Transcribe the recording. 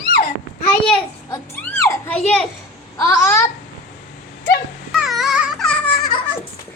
Hayır. Atayım mı? Hayır. Attım.